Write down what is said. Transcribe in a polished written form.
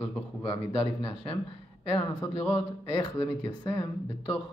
ברוך הוא ועמידה לפני השם, אלא לנסות לראות איך זה מתיישם בתוך.